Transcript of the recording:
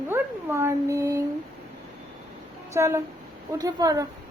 Good morning. চলো উঠে পড়ো।